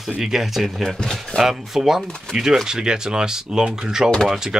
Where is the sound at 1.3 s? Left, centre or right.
Centre.